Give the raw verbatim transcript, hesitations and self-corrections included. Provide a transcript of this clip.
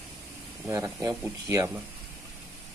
Mereknya Fujiyama.